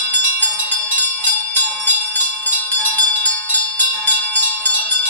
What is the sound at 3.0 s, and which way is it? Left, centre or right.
Music, left.